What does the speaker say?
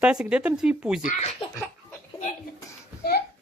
Стасік, де там твій пузік?